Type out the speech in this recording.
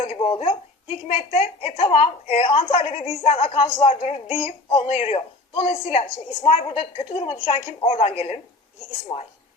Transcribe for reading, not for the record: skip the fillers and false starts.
Gibi oluyor. Hikmet de tamam Antalya dediysen akan sular durur deyip onunla yürüyor. Dolayısıyla şimdi İsmail burada kötü duruma düşen kim? Oradan gelelim. İsmail.